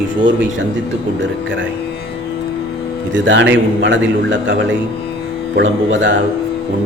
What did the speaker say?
சோர்வை சந்தித்துக் கொண்டிருக்கிறாய். இதுதானே உன் மனதில் உள்ள கவலை. புலம்புவதால் உன்